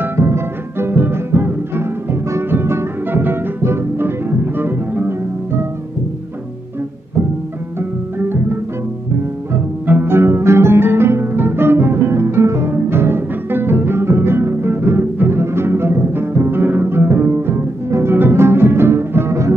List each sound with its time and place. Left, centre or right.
0.0 s music: right
8.2 s music: right
9.8 s music: right